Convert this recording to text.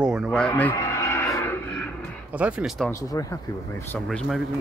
Roaring away at me. I don't think this dinosaur's very happy with me for some reason. Maybe it didn't.